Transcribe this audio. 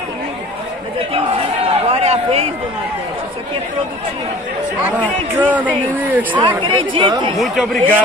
Comigo, mas eu tenho dito, agora é a vez do Nordeste. Isso aqui é produtivo. Acreditem, ministra. Acreditem. Muito obrigado.